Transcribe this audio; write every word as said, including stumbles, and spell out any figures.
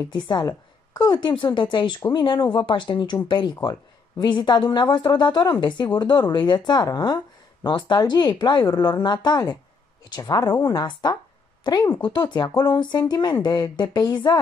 Plictiseală. Cât timp sunteți aici cu mine, nu vă paște niciun pericol. Vizita dumneavoastră o datorăm, desigur, dorului de țară, a? Nostalgiei plaiurilor natale. E ceva rău în asta? Trăim cu toții acolo un sentiment de depeizare.